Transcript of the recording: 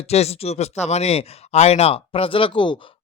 చేసి చూపిస్తామని ఆయన ప్రజలకు.